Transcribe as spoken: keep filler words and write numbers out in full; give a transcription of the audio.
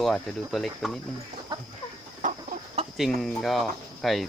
ตัวอาจจะดูตัวเล็กไปนิดนึง ที่จริงก็ไก่